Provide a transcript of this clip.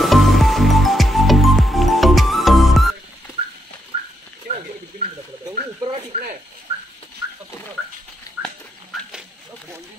क्या हो गया? ऊपर वाला ठीक ना है।